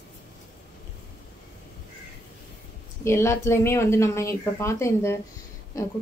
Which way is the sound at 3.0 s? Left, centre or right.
Centre.